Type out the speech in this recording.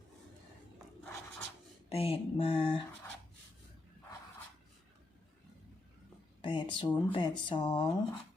8มา 80 82